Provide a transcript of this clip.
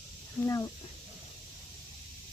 เน่า